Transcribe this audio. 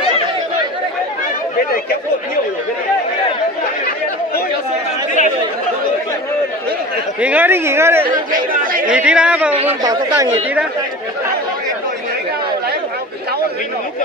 Bên này kéo được nhiều rồi, bên này. Nghỉ ngơi đi, nghỉ ngơi đi. Nghỉ tí đã, bảo trọng tài nghỉ tí đã.